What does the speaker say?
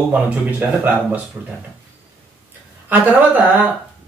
మనం చూపించడాన్ని ప్రారంభ స్ఫూర్తి అంటాం. ఆ తర్వాత